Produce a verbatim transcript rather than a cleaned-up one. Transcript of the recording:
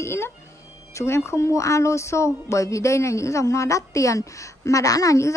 Lắm. Chúng em không mua Aloso bởi vì đây là những dòng loa đắt tiền, mà đã là những.